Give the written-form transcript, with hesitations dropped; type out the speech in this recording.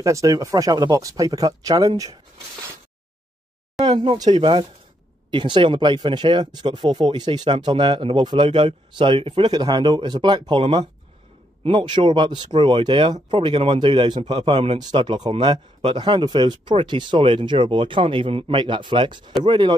Let's do a fresh out of the box paper cut challenge. Not too bad. You can see on the blade finish here, it's got the 440C stamped on there and the Wolfer logo. So if we look at the handle, it's a black polymer. Not sure about the screw idea. Probably going to undo those and put a permanent stud lock on there. But the handle feels pretty solid and durable. I can't even make that flex. I really like